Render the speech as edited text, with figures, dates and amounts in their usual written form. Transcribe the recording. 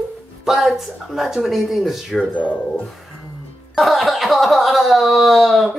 But I'm not doing anything this year though.